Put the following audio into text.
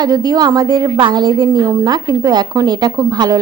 যদিও আমাদের বাঙালিদের নিয়ম না, কিন্তু এখন এটা খুব ভালো।